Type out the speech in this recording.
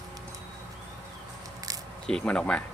ฉีกมันออกมา